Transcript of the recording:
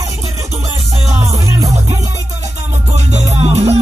Que retumbe ese bajo. Calladito le damos por debajo.